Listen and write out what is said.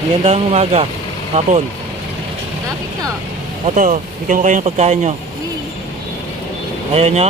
Magandang umaga. Hapon. Bakit po? Ato, bigyan ko kayo ng pagkain nyo. Ayaw nyo?